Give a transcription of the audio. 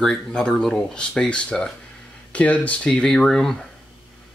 Great, another little space to kids, TV room.